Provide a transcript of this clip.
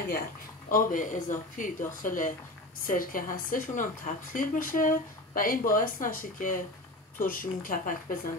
اگر آب اضافی داخل سرکه هستش اونم تبخیر بشه و این باعث نشه که ترشیمون کپک بزنه.